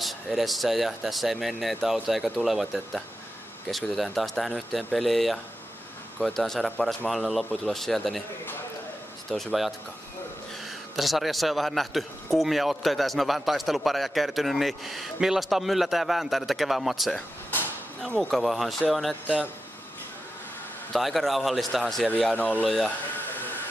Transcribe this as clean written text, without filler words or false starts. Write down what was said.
Edessä ja tässä ei menneet auta eikä tulevat, että keskitytään taas tähän yhteen peliin ja koetaan saada paras mahdollinen lopputulos sieltä, niin sitten olisi hyvä jatkaa. Tässä sarjassa on jo vähän nähty kuumia otteita ja siinä on vähän taistelupareja kertynyt, niin millaista on myllätä ja vääntää näitä kevään matseja? No mukavahan se on, mutta aika rauhallistahan siellä vielä on ollut ja